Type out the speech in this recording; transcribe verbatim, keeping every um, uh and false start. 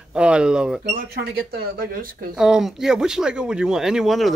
Oh, I love it. Good luck trying to get the Legos, cause Um, yeah, which Lego would you want? Any one of